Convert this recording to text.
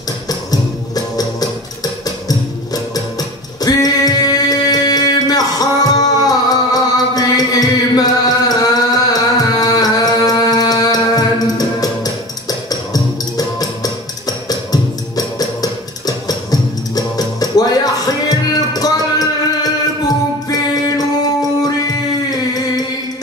في محراب إيمان. ويحيي القلب في نوري.